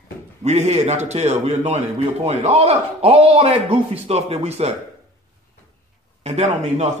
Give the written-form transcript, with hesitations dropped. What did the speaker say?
We the head, not the tail. We anointed. We appointed. All that goofy stuff that we say. And that don't mean nothing.